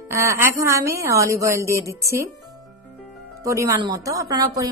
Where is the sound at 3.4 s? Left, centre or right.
Centre.